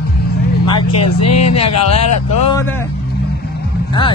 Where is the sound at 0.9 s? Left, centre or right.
Left.